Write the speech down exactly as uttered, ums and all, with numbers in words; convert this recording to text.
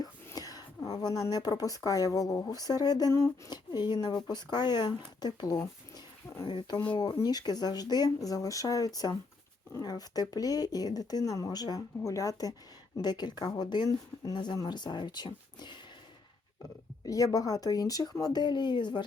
Вона не пропускає вологу всередину і не випускає тепло. Тому ніжки завжди залишаються в теплі, і дитина може гуляти декілька годин, не замерзаючи. Є багато інших моделей.